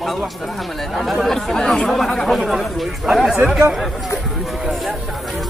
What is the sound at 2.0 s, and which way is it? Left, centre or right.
Speech, centre.